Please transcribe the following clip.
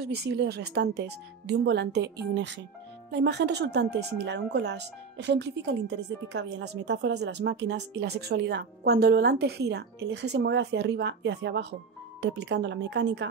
Visibles restantes de un volante y un eje. La imagen resultante, similar a un collage, ejemplifica el interés de Picabia en las metáforas de las máquinas y la sexualidad. Cuando el volante gira, el eje se mueve hacia arriba y hacia abajo, replicando la mecánica.